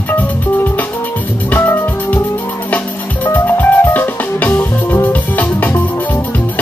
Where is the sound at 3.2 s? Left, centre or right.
Left.